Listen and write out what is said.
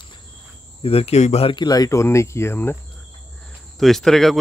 इधर की अभी बाहर की लाइट ऑन नहीं की है हमने। तो इस तरह का।